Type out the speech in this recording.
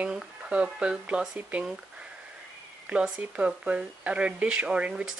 Pink, purple, glossy pink, glossy purple, a reddish orange, which is